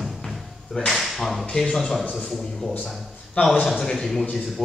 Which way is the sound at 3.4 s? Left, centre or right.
Left.